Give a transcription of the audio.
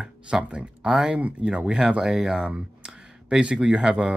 Something. You know, we have a, basically you have a